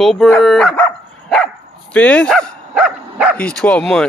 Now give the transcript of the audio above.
October 5th, he's 12 months.